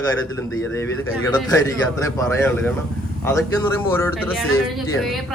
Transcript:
കാര്യത്തിൽ എന്ത് ചെയ്യുക, ദയവേത് കൈകടത്തായിരിക്കുക, അത്രേ പറയാനുള്ളൂ. കാരണം അതൊക്കെ എന്ന് പറയുമ്പോൾ ഓരോരുത്തരുടെ സേഫ്റ്റിയാണ്.